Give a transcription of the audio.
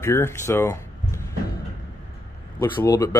Here, so looks a little bit better.